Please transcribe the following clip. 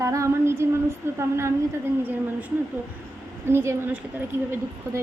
তারা আমার নিজের মানুষ, তো তার মানে আমিও তাদের নিজের মানুষ না? তো নিজের মানুষকে তারা কীভাবে দুঃখ দেয়।